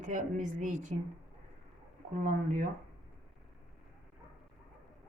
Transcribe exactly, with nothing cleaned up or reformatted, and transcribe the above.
Temizliği için kullanılıyor.